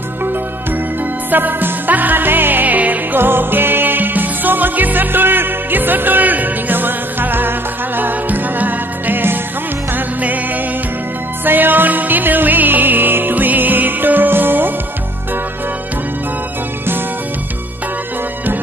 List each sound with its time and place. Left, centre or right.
1.3 s music: right
3.2 s music: right